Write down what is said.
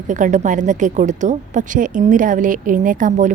കണ്ട് മരുന്നൊക്കെ കൊടുത്തു. പക്ഷേ ഇന്ന് രാവിലെ എഴുന്നേക്കാൻ പോലും.